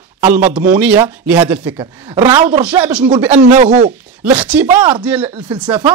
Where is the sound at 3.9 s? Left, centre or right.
Centre.